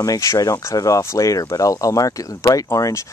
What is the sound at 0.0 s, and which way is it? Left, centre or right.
Speech, left.